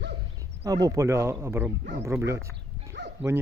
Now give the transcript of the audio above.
Або поля обробляти. Бо.